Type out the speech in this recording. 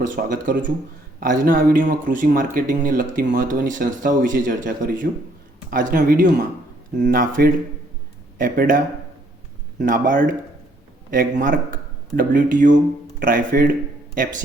પર સ્વાગત કરું છું. આજના આ વિડીયોમાં કૃષિ માર્કેટિંગને લગતી મહત્ત્વની સંસ્થાઓ વિશે ચર્ચા કરીશું. આજના વિડીયોમાં NAFED, એપેડા, NABARD, Agmark, WTO, TRIFED, FC.